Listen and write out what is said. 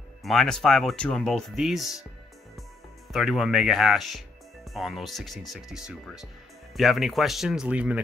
Minus 502 on both of these, 31 megahash on those 1660 Supers. If you have any questions, leave them in the